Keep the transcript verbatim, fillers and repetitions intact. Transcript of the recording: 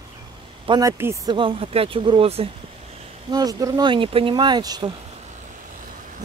Понаписывал опять угрозы. Но аж дурной не понимает, что.